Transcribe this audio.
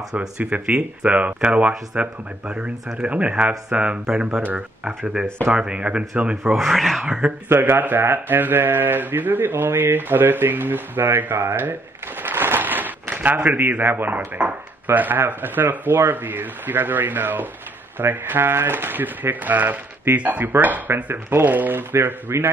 So it's $2.50. So gotta wash this up, put my butter inside of it. I'm gonna have some bread and butter after this. Starving. I've been filming for over an hour. So I got that. And then these are the only other things that I got. After these, I have one more thing. But I have a set of 4 of these. You guys already know that I had to pick up these super expensive bowls. They're $3.99.